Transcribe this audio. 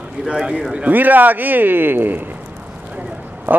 Viragi.